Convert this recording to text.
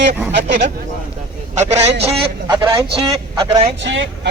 अक्की ना? 1180, 1180, 1180.